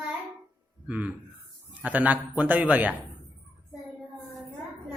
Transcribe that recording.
आता कोणता विभाग आहे हा?